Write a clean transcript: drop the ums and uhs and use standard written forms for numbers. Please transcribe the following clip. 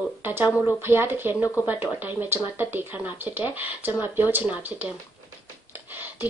ဒါကြောင့်မို့လို့ ဘုရားသခင်နှုတ်ကပတ်တော်အတိုင်းပဲ ကျွန်မသက်သေခံတာဖြစ်တယ်။ ကျွန်မပြောချင်တာဖြစ်တယ်။ ဒီ